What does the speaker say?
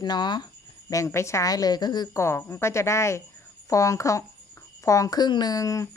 เนาะแบ่งไปใช้เลยก็คือกรอกมันก็จะได้ ฟอง ครึ่งหนึ่ง